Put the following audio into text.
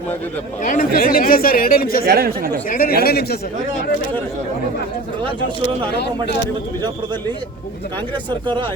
2 ನಿಮಿಷ ಸರ್, 2 ನಿಮಿಷ ಸರ್, 2 ನಿಮಿಷ ಸರ್. ಪ್ರಹ್ಲಾದ್ ಜೋಶಿ ಅವರನ್ನು ಆರೋಪ ಮಾಡಿದ್ದಾರೆ ಇವತ್ತು ಬಿಜಾಪುರದಲ್ಲಿ ಕಾಂಗ್ರೆಸ್ ಸರ್ಕಾರ.